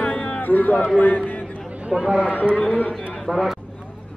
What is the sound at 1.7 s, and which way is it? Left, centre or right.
Chatter, right.